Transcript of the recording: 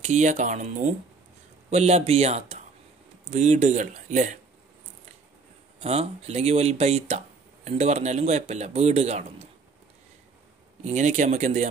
Kia കാണുന്നു, വല്ല ബിയാത്ത വീടുകൾ അല്ലേ, അല്ലെങ്കിൽ വൽ ബൈത്ത രണ്ട് പറഞ്ഞാലും കുഴപ്പമില്ല, വീട് കാണുന്നു. ഇങ്ങനെയൊക്കെ നമുക്ക് എന്ത് ചെയ്യാൻ